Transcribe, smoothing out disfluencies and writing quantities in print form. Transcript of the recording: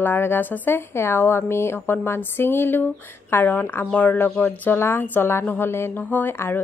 জ্বলাৰ গছ আছে, সেয়াও আমি অকণমান ছিঙিলোঁ, কাৰণ আমৰ লগত জ্বলা, জ্বলা নহ'লে নহয়। আৰু।